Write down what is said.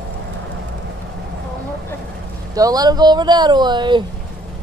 Don't let him go over that way.